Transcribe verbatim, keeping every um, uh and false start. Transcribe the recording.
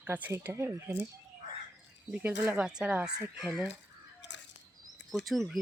কাছে এটা, ওইখানে বিকেলবেলা বাচ্চারা আসে, খেলে, প্রচুর ভিড়।